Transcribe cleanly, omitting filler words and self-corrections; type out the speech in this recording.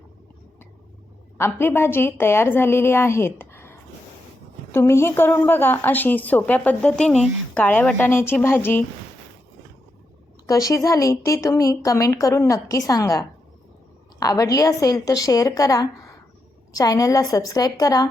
आपली भाजी तयार झालेली आहेत. तुम्हीही करून बघा अशी सोप्या पद्धतीने काळ्या वाटाण्याची भाजी. कशी झाली ती तुम्ही कमेंट करून नक्की सांगा. आवडली असेल तर शेअर करा, चॅनलला सबस्क्राईब करा.